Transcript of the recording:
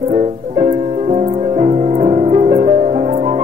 (no speech)